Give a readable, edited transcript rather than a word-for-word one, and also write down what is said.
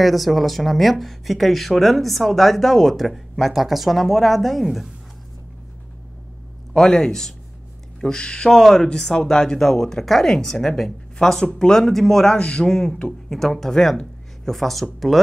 Merda seu relacionamento, fica aí chorando de saudade da outra, mas tá com a sua namorada ainda. Olha isso. Eu choro de saudade da outra. Carência, né, bem? Faço plano de morar junto. Então, tá vendo? Eu faço plano.